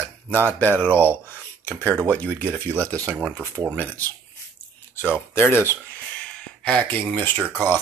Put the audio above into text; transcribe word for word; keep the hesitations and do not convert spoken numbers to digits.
Not bad at all compared to what you would get if you let this thing run for four minutes. So there it is. Hacking Mister Coffee.